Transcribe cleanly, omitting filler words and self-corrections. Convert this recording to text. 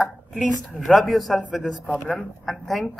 At least rub yourself with this problem and think.